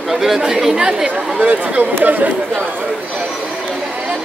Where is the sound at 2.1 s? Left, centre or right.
Right.